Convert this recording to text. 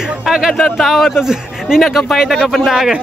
Agad na tao, tapos ni nakapait a kapendagang.